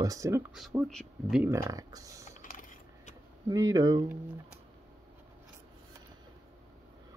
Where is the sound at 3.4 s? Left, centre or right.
Centre.